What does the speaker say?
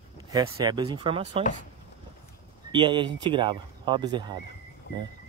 Recebe as informações e aí a gente grava. Ó a bezerrada, né?